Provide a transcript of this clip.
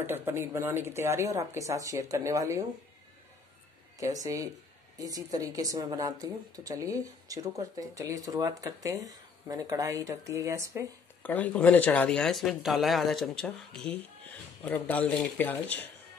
मटर पनीर बनाने की तैयारी और आपके साथ शेयर करने वाली हूँ कैसे इसी तरीके से मैं बनाती हूँ। तो चलिए शुरू करते हैं। चलिए शुरुआत करते हैं। मैंने कढ़ाई रख दी है गैस पे। कढ़ाई को मैंने चढ़ा दिया है। इसमें डाला है आधा चमचा घी और अब डाल देंगे प्याज।